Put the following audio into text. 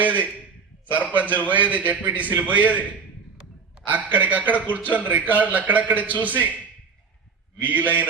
పోయేది, సర్పంచులు పోయేది, జెడ్పీటీసీలు పోయేది. అక్కడికక్కడ కూర్చొని రికార్డులు అక్కడక్కడే చూసి వీలైన.